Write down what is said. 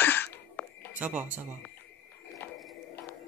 Siapa? Siapa?